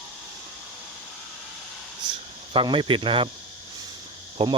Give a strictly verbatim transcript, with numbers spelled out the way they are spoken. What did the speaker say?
ฟังไม่ผิดนะครับ ผม